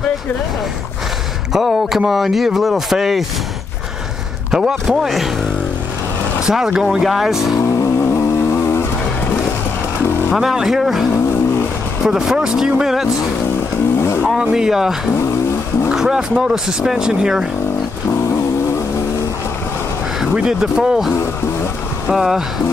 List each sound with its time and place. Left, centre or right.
1.5 s speech: centre
4.5 s speech: centre
6.4 s speech: centre
7.7 s vehicle: left
10.3 s speech: centre
14.2 s speech: centre
20.3 s speech: centre